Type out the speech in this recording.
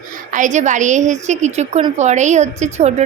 আর এই যে বাড়ি এসেছি, কিছুক্ষণ পরেই হচ্ছে ছোট।